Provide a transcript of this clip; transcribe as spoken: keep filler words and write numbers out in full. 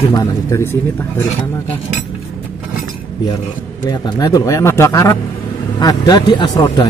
Gimana sih, dari sini tah, dari sana kah, biar kelihatan. Nah itu loh, kayak noda karat ada di as roda.